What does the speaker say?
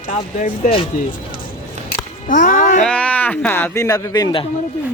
টাপ দেয় আর কি। তিনটাতে তিনটা।